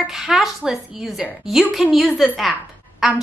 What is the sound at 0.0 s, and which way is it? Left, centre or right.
A woman's voice, centre.